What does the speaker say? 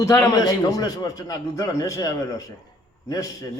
દુધાળામાં જ આવ્યું છે. કમલેશ્વર છે, આ દુધાળા નેસે આવેલો છે, નેસ છે.